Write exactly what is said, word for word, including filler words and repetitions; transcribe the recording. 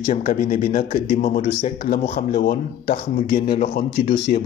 Huitième cabinet bi nag di Mamadou Seck, la mu xamle woon tax mu génne loxoom ci dossier.